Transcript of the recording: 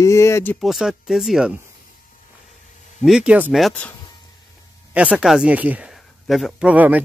É de poço artesiano. 1.500 metros. Essa casinha aqui provavelmente.